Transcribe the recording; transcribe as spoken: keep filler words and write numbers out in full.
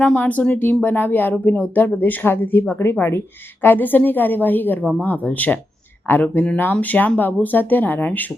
માણસોની ટીમ બનાવી આરોપીને ઉત્તર પ્રદેશ ખાતેથી પકડી પાડી કાયદેસરની કાર્યવાહી કરવામાં આવેલ છે. આરોપીનું નામ શ્યામબાબુ સત્યનારાયણ શુક્લ.